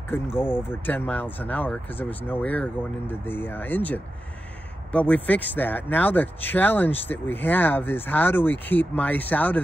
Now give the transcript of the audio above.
Couldn't go over 10 miles an hour because there was no air going into the engine. But we fixed that. Now the challenge that we have is how do we keep mice out of